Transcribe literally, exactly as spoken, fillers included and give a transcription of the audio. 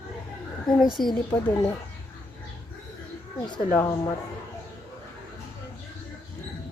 Ay, may sili pa dun, oh. Ay, salamat.